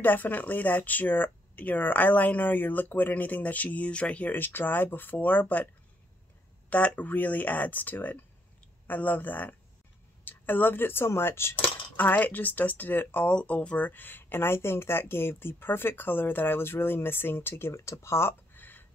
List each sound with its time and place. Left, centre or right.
0.0 s speech: left
6.7 s speech: left
12.0 s speech: left
17.7 s speech: left
18.5 s a sound: left